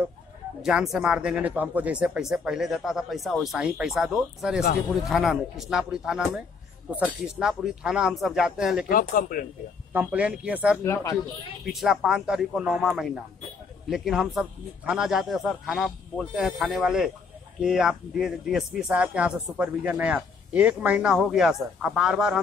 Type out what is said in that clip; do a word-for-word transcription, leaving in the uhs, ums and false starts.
जान से मार देंगे, नहीं तो हमको जैसे पैसे पहले देता था पैसा वैसा ही पैसा दो। सर एसकेपुरी थाना में, कृष्णापुरी थाना में, तो सर कृष्णापुरी थाना हम सब जाते हैं, लेकिन कब कंप्लेंट किया? कंप्लेन किए सर पिछला पाँच तारीख को नौवा महीना में। लेकिन हम सब थाना जाते हैं सर, थाना बोलते हैं थाने वाले कि आप D S P साहब के यहाँ से सुपरविजन नहीं आ, एक महीना हो गया सर। अब बार बार हम।